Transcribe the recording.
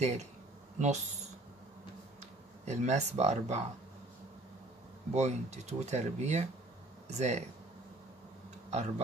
بالتالي نص ال mass ب4.2 تربيع زائد 4.